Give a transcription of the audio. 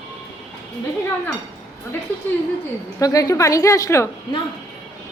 বেশি খাও না, ওটা একটু চিজি চিজি। প্রজ্ঞা একটু পানি খেয়ে আসলো। না।